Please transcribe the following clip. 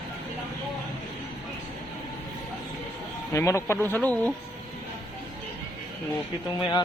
May manok pa doon sa loob, oh. Okay itong may.